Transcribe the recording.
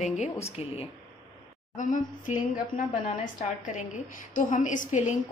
करेंगे उसके लिए। अब हम फिलिंग अपना बनाना स्टार्ट करेंगे। तो हम इस फिलिंग